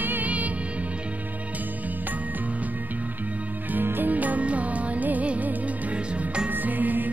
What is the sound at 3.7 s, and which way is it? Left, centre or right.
Music, right.